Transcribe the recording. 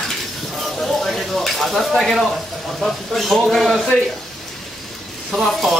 当たったけど効果が薄い。そばっぱ。